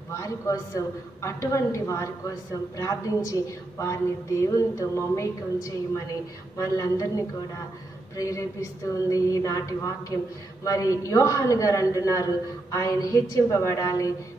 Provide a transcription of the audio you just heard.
వారి కోసం, అటువంటి వారి కోసం ప్రార్థించి వారిని దేవునితో మమేకం చేయమని మనలందరినీ కూడా ప్రేరేపిస్తూ ఉంది ఈనాటి వాక్యం. మరి యోహాను గారు అంటున్నారు, ఆయన హెచ్చింపబడాలి.